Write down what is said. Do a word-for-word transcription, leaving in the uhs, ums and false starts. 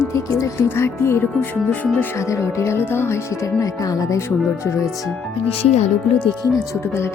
থেকেও দুধার দিয়ে এরকম সুন্দর সুন্দর সাদা রডের আলো দেওয়া হয়, সেটার না একটা আলাদাই সৌন্দর্য রয়েছে। মানে সেই আলোগুলো দেখেই না ছোটবেলাটা।